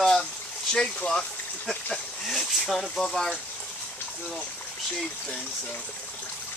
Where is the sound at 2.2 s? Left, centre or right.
Centre.